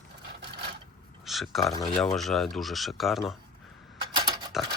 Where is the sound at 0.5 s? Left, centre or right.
Right.